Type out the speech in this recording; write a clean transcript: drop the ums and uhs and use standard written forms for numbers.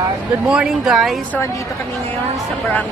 Good morning, guys. So andito kami ngayon sa Barangay